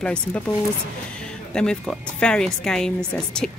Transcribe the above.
Blow some bubbles. Then we've got various games. There's tic